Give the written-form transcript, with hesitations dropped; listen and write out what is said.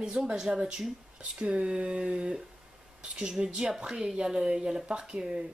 Maison, bah, je l'ai abattue parce que je me dis après il y a le parc.